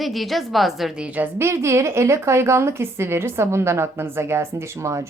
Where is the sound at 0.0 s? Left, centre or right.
Centre.